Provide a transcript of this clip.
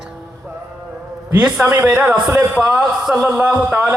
প্রিয় ইসলামী ভাইরা, রাসূল পাক সাল্লাল্লাহু তাআলা।